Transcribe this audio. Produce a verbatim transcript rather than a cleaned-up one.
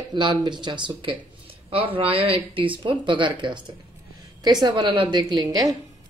लाल मिर्चा सूखे और राया एक टीस्पून बघार के वास्ते। कैसा बनाना देख लेंगे।